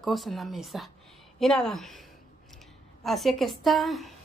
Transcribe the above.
Cosa en la mesa. Y nada, así es que está.